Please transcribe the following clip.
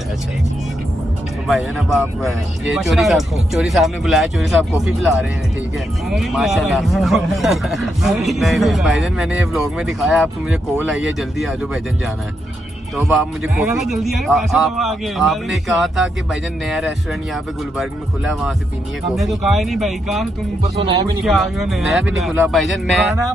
अच्छा, तो भाईजान अब आप ये चौधरी साहब ने बुलाया, चौधरी साहब कॉफी पिला रहे हैं, ठीक है माशाल्लाह। नहीं नहीं भाईजान, मैंने ये व्लॉग में दिखाया आपको, मुझे कॉल आई है जल्दी आ जाओ भाईजान जाना है, तो अब आप मुझे कॉफी, आपने कहा था कि भाईजान नया रेस्टोरेंट यहाँ पे गुलबर्ग में खुला है, वहाँ से पीनी है कॉफी। हमने तो कहा ही नहीं भाई, कहा तुम परसों नया भी नहीं खुला, नया भी नहीं खुला भाईजान। मैं।